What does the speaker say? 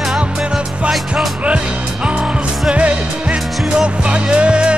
I'm in a fight, 'cause I wanna say into your fire.